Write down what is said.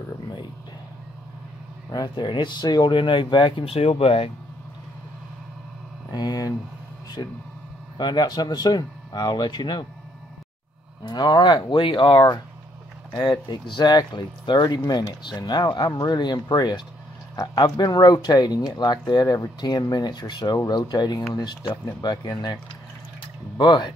Meat right there, and it's sealed in a vacuum seal bag, and should find out something soon. I'll let you know. All right, we are at exactly 30 minutes, and now I'm really impressed. I've been rotating it like that every 10 minutes or so, rotating and just stuffing it back in there. But